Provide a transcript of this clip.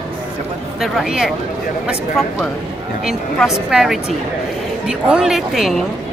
The rakyat was proper in prosperity. The only thing